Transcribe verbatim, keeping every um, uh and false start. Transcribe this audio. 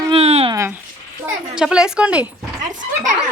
చెప్పులు వేసుకోండి.